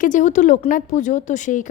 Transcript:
যেহেতু লোকনাথ পুজো, তো সেই।